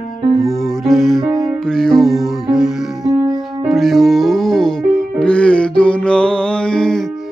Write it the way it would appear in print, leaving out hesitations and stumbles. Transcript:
ওরে প্রিয় হে প্রিয় বেদনায়।